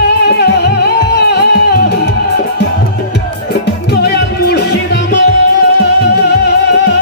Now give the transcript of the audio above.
দয়াল মুর্শিদ আমার।